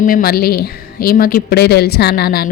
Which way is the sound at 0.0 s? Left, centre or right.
Left.